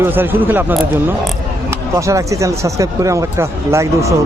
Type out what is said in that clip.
শুরু খেলে আপনাদের জন্য। তো আশা রাখছি চ্যানেল সাবস্ক্রাইব করে আমাকে একটা লাইক দিয়ে উৎসাহ।